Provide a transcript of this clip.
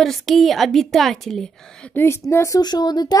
Морские обитатели. То есть на суше он и так.